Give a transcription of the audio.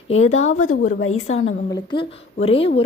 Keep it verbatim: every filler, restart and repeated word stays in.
ஏதாவது ஒரு வயசானவங்களுக்கு ஒரே ஒரு.